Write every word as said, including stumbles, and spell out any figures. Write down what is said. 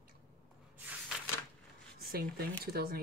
Same thing, two thousand.